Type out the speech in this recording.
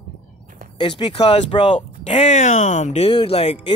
It's because, bro, damn, dude, like,